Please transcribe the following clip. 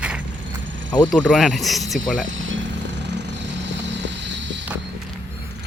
அவுத்து விட்ருவான்னு நினச்சிச்சு போல்.